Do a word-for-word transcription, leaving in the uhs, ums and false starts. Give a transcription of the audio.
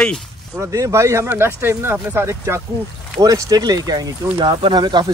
तो नदीम भाई हम ना नेक्स्ट टाइम ना अपने साथ एक चाकू और एक स्टिक लेके आएंगे, क्यों यहाँ पर हमें काफी।